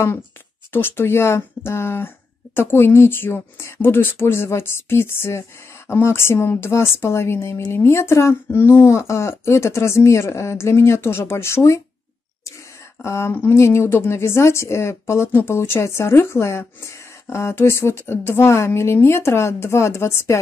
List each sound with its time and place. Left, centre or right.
0.7 s speech: left
13.0 s speech: left